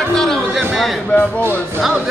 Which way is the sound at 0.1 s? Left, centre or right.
Centre.